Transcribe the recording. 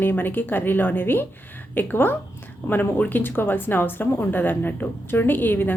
మనకి కర్రీలో అనేవి ఎక్కువ మనం ఉడికించుకోవాల్సిన అవసరం ఉండదు అన్నట్టు. చూడండి, ఈ విధంగా.